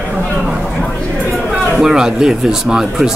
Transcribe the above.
Where I live is my prison.